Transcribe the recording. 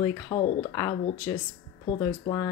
Cold, I will just pull those blinds.